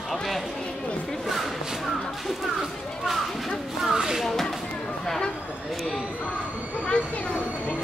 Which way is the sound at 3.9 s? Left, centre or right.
Centre.